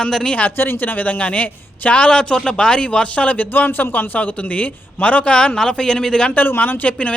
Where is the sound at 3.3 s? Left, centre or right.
Left.